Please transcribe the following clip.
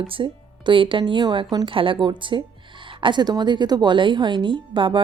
তো এটা নিয়েও এখন খেলা করছে। আচ্ছা, তোমাদেরকে তো বলাই হয়নি, বাবা।